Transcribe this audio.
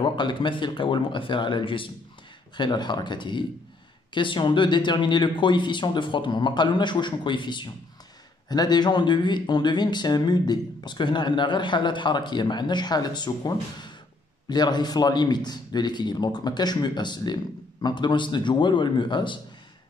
قال لك مثل القوى المؤثرة على الجسم خلال حركته. Question 2, déterminer le coefficient de frottement. ما قالولناش واش من coefficient. هنا déjà on devine que c'est un mu d, parce que هنا عندنا غير حالات حركية، ما عندناش حالة سكون اللي راهي في la limite de l'équilibre, donc ما كاش mu s، ما نقدروا نستنتجوا والو على ال mu s.